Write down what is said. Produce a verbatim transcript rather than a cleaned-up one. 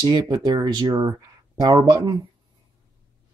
See it, but there is your power button.